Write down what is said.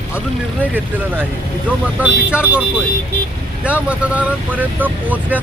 अजून निर्णय घेतलेला नाही की जो मतदार विचार करतोय त्या मतदारांपर्यंत पोहोचण्याचा.